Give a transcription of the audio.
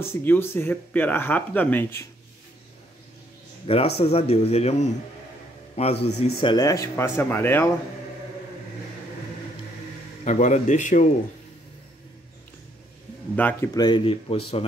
Conseguiu se recuperar rapidamente. Graças a Deus. Ele é um azulzinho celeste, face amarela. Agora deixa eu dar aqui para ele posicionar.